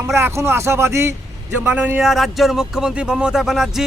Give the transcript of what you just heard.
আমরা এখনও আশাবাদী যে মাননীয় রাজ্যের মুখ্যমন্ত্রী মমতা ব্যানার্জি।